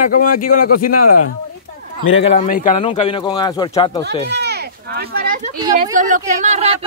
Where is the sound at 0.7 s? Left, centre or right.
Left.